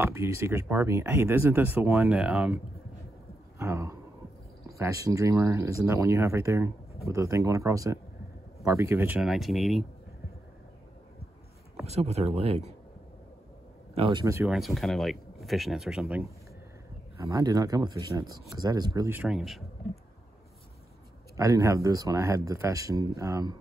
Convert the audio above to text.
Beauty Seekers Barbie. Hey, isn't this the one that, oh, Fashion Dreamer? Isn't that one you have right there with the thing going across it? Barbie Convention in 1980. What's up with her leg? Oh, she must be wearing some kind of like fishnets or something. Mine did not come with fishnets because that is really strange. I didn't have this one. I had the fashion.